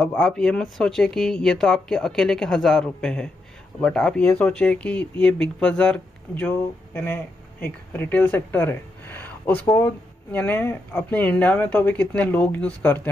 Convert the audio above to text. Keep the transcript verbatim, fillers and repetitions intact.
अब आप ये मत सोचिए कि ये तो आपके अकेले के हज़ार रुपये है, बट आप ये सोचिए कि ये बिग बाज़ार जो यानी एक रिटेल सेक्टर है, उसको यानी अपने इंडिया में तो अभी कितने लोग यूज़ करते हैं।